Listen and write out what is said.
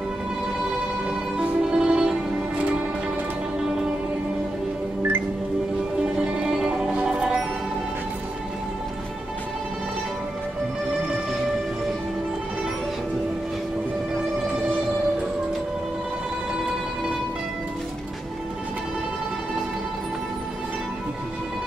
(no speech)